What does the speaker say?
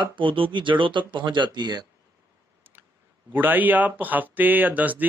पौधों की जड़ों तक पहुंच जाती है। गुड़ाई आप हफ्ते या 10 दिन।